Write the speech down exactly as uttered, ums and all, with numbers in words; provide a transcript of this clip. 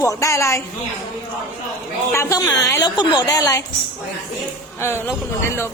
วกได้อะไร ตามเครื่องหมายลบคูณบวกได้อะไร เออลบคูณบวกได้ลบ